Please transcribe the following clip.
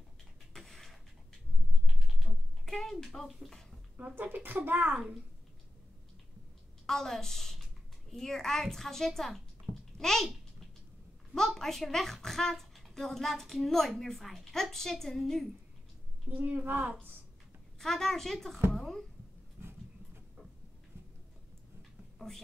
Oké, Bob. Wat heb ik gedaan? Alles. Hieruit, ga zitten. Nee! Bob, als je weggaat, dan laat ik je nooit meer vrij. Hup, zitten nu. In wat? Ga daar zitten gewoon. Of